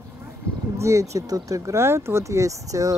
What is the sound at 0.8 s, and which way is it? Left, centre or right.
Speech, right.